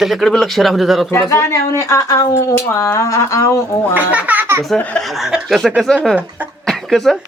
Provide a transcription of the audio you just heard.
त्याच्याकडे बी लक्ष राहू दे जरा थोडस. गाण्यावर आ आ उ उ आ आ आ उ उ आ. कसं कसं कसं कसं?